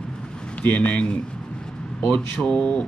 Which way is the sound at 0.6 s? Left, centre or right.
Left.